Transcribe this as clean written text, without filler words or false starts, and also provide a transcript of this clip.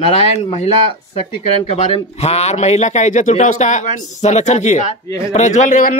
नारायण महिला सशक्तिकरण के बारे में। हाँ, और महिला का इज्जत लूटा उसका संरक्षण किए। प्रज्वल रेवन्ना।